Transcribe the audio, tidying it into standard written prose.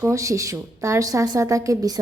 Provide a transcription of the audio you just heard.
শিশু। তার চাচা তাকে।